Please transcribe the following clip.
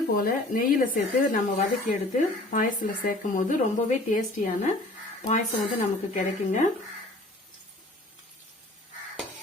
போல நெய்யில சேர்த்து நம்ம வதக்கி எடுத்து பாயசத்துல சேர்க்கும் போது ரொம்பவே டேஸ்டியான பாயசம் வந்து நமக்கு கிடைக்குங்க.